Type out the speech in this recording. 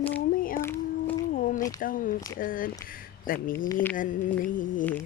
หนูไม่เอา ไม่ต้องเชิญ แต่มีเงินนี่